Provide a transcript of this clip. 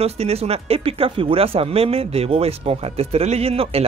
Tienes una épica figuraza meme de Bob Esponja. Te estaré leyendo en la